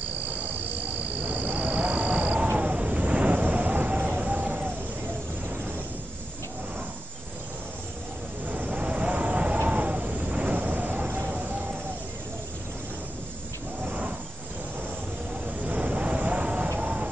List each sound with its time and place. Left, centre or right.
1.2 s cricket: right
2.6 s vehicle: right
8.5 s vehicle: right
11.2 s a sound: right
15.6 s vehicle: right